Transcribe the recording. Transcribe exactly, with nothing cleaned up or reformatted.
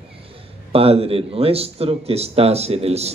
Padre nuestro que estás en el cielo.